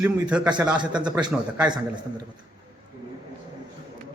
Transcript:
इथं कशाला, असा त्यांचा प्रश्न होता. काय सांगाल या संदर्भात?